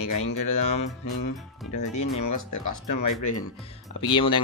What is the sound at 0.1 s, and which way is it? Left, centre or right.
Speech, left.